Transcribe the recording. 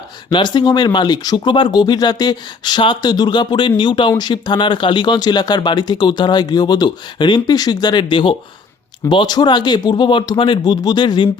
নার্সিংহোমের মালিক। শুক্রবার গভীর রাতে 7 দুর্গাপুরের নিউ টাউনশিপ থানার কালীগঞ্জ এলাকার বাড়ি থেকে উদ্ধার হয় গৃহবধূ রিম্পি শিকদারের দেহ। বছর আগে পূর্ব বর্ধমানের বুদবুদের রিম্পি।